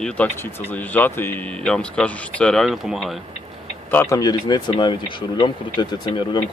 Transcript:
І так вчиться заїжджати, і я вам скажу, що це реально допомагає. Та там є різниця, навіть якщо рулем крутити, цим я рулем.